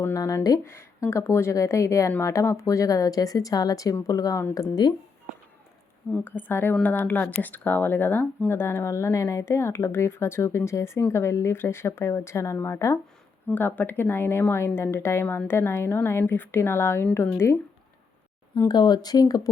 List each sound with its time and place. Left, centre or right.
0.6 s a woman's voice: left
6.2 s speech: left
13.5 s speech: left
18.7 s speech: left